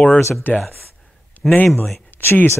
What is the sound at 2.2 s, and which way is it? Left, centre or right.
Speech, left.